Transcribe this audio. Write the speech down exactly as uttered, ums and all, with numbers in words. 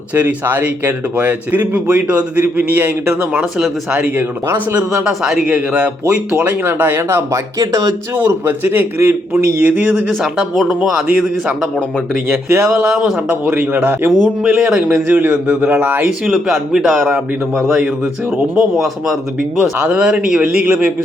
சரி சாரி கேட்டுட்டு போயாச்சு. திருப்பி போயிட்டு வந்து திருப்பி நீ என்கிட்ட இருந்த மனசுல இருந்து சாரி கேட்கணும். மனசுல இருந்தாண்டா சாரி கேட்கற, போய் தொலைங்களாண்டா. ஏன்டா பக்கெட்டை வச்சு ஒரு பிரச்சனையை கிரியேட் பண்ணி எது எதுக்கு சண்டை போடணுமோ அது எதுக்கு சண்டை போட மாட்டீங்க, தேவையில்லாம சண்டை போடுறீங்களாடா. உண்மையிலே எனக்கு நெஞ்சு வலி வந்ததுடா. நான் ஐசியூல போய் அட்மிட் ஆகிறேன் அப்படின்ற மாதிரி தான் இருந்துச்சு. ரொம்ப மோசமா இருந்துச்சு பிக் பாஸ். அது வேற நீங்க வெள்ளிக்கிழமை.